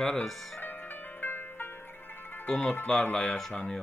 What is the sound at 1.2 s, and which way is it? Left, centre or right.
Music, left.